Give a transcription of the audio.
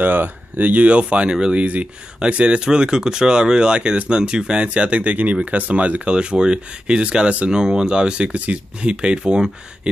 You'll find it really easy. Like I said, it's really cool control. I really like it. It's nothing too fancy. I think they can even customize the colors for you. He just got us the normal ones, obviously, because he paid for them.